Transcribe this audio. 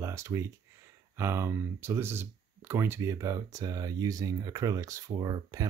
Last week. So this is going to be about using acrylics for panel.